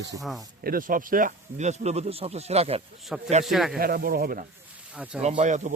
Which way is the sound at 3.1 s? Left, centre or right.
Centre.